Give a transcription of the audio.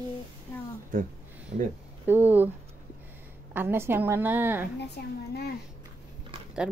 No. Tuh, ambil. Tuh. Arnes yang mana? Arnes yang mana? Ntar.